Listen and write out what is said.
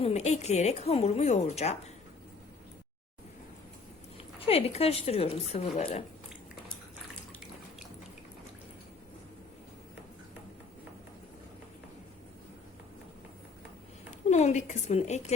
Unumu ekleyerek hamurumu yoğuracağım. Şöyle bir karıştırıyorum sıvıları. Unumun bir kısmını ekle.